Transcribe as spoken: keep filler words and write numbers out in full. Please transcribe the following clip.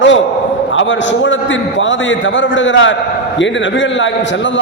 அவர் சுவனத்தின் பாதையை தவற விடுகிறார் என்று நபிகள் நாயகம் ஸல்லல்லாஹு.